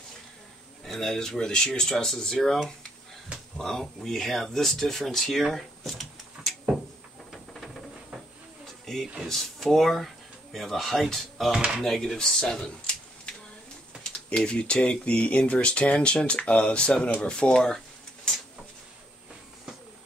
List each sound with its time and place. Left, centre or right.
0.8 s speech: centre
8.9 s a sound: centre
9.3 s speech: centre